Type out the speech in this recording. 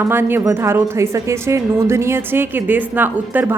સામાન્ય વધારો થઈ શકે છે. નોંધનીય છે કે દેશના ઉત્તર